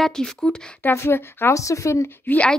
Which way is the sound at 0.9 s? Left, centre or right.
Left.